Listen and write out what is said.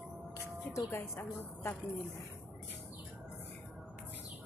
Ito guys, ang rooftop nila.